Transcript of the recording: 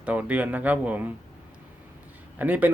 ต่อเดือนนะครับผม อันนี้เป็น